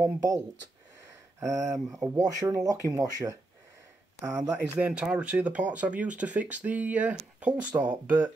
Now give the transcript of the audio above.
One bolt, a washer and a locking washer, and that is the entirety of the parts I've used to fix the Pullstart. But